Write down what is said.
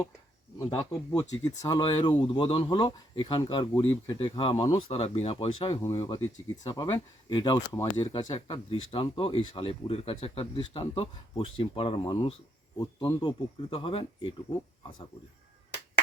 দাতব্য চিকিৎসালয়েরও উদ্বোধন হলো। এখানকার গরিব খেটে খাওয়া মানুষ তারা বিনা পয়সায় হোমিওপ্যাথি চিকিৎসা পাবেন। এটাও সমাজের কাছে একটা দৃষ্টান্ত, এই সালেপুরের কাছে একটা দৃষ্টান্ত। পশ্চিম পাড়ার মানুষ অত্যন্ত উপকৃত হবেন, এটুকু আশা করি।